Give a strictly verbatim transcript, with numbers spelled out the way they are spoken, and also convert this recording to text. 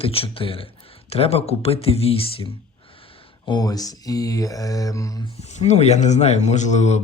чотири. Треба купити вісім. Ось, і ем, ну, я не знаю, можливо.